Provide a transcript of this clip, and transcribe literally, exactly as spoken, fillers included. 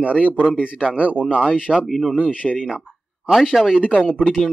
நிறைய புறம் பேசிட்டாங்க. ஒன்று ஆயிஷா, இன்னொன்று ஷெரீனா. ஆயிஷாவை எதுக்கு அவங்க பிடிக்கலன்னு